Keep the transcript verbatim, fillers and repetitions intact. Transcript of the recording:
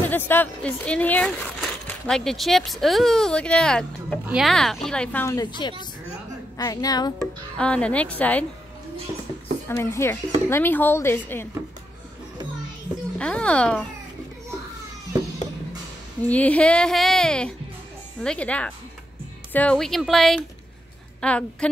Of the stuff is in here, like the chips. Ooh, look at that. Yeah, Eli found the chips. All right, now on the next side. I mean, here, let me hold this in. Oh. Yeah. Look at that. So we can play uh,